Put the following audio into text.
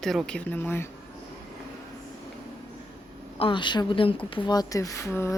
Років немає. А, ще будемо купувати в